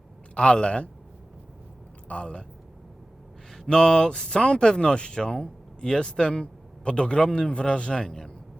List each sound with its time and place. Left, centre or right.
0.3 s a man's voice: left
2.0 s a man's voice: left
3.7 s speech: centre